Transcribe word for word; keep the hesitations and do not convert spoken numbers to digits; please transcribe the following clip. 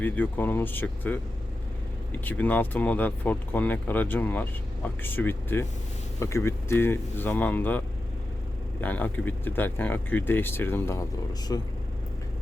Video konumuz çıktı. iki bin altı model Ford Connect aracım var. Aküsü bitti. Akü bittiği zaman da, yani akü bitti derken aküyü değiştirdim daha doğrusu.